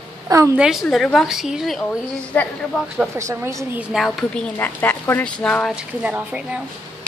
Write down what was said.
There's a litter box. He usually always uses that litter box, but for some reason he's now pooping in that fat corner, so now I have to clean that off right now.